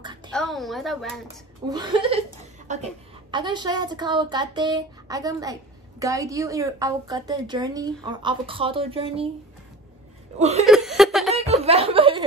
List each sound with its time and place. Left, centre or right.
0.0 s a sound: centre
0.3 s a woman's voice: centre
1.2 s a woman's voice: centre
10.7 s laughter: centre
11.3 s snicker: centre